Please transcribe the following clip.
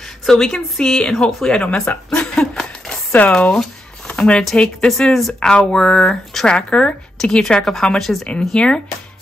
So we can see, and hopefully I don't mess up. So I'm gonna take, this is our tracker to keep track of how much is in here.